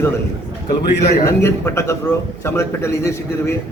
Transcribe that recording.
ಕಲಬುರಗಿದಾಗ. ನನಗೇನು ಪಟ್ಟಕದ್ರು ಚಾಮರಾಜಪೇಟೆಯಲ್ಲಿ ಇದೇ ಸಿಟಿ ರವಿ.